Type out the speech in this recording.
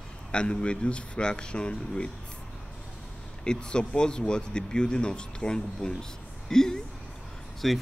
and reduce fraction rates. It supports what? The building of strong bones. So if